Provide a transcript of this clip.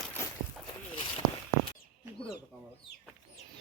कुठे होतं कामाला?